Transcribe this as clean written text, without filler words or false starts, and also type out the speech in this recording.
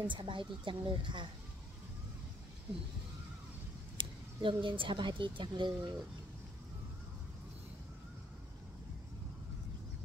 สบายดีจังเลยค่ะ ลมเย็นสบายดีจังเลย